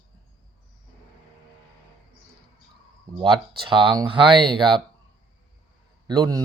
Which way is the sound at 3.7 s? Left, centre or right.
Right.